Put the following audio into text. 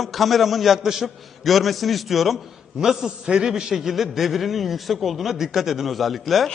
Kameramın yaklaşıp görmesini istiyorum. Nasıl seri bir şekilde devrinin yüksek olduğuna dikkat edin özellikle.